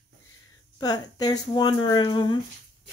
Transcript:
But there's one room.